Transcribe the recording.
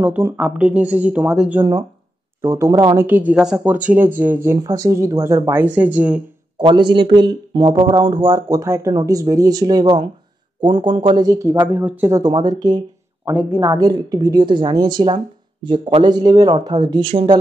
নতুন আপডেট নিয়ে এসেছি তোমাদের জন্য। তো তোমরা অনেকেই জিজ্ঞাসা করছিলে যে জেনফাস ইউজি 2022-এ যে college level mop up round হওয়ার কোথায় একটা নোটিশ বেরিয়েছিল এবং কোন কোন কলেজে কিভাবে হচ্ছে। তো তোমাদেরকে অনেক দিন আগের একটি ভিডিওতে জানিয়েছিলাম যে কলেজ লেভেল অর্থাৎ।